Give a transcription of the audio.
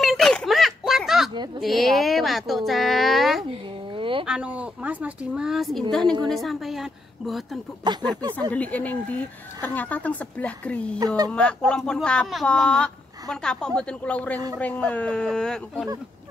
Minti, Mak, watuk. Watuk cah. Anu, Mas, Mas Dimas, Indah ning gone sampeyan. Mboten, Bu, babar pisan delike ning ndi. Ternyata teng sebelah griya, Mak. Kula pun kapok. Pun kapok mboten kula uring-uring, Mak. Pun.